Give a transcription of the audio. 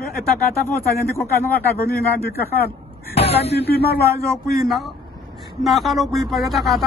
E ta kala ta fosanya ndi kokana okakadhona inandi ka hala. Tandi mpe iimaliwa yandje oku ina. Ina hala okwiipa, ye ta kala ta